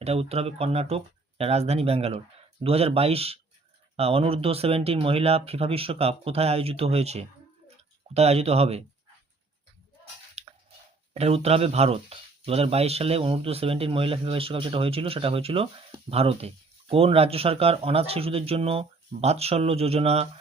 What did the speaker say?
এটা উত্তর হবে কর্ণাটক, রাজধানী ব্যাঙ্গালোর। 2022 অনূর্ধ্ব 17 মহিলা ফিফা বিশ্বকাপ কোথায় আয়োজিত হয়েছে? কোথায় আয়োজিত হবে? এটার উত্তর হবে ভারত। 2022 সালে অনূর্ধ্ব 17 মহিলা ফিফা বিশ্বকাপ যেটা হয়েছিল সেটা হয়েছিল ভারতে। কোন রাজ্য সরকার অনাথ শিশুদের জন্য বাৎসল্য যোজনা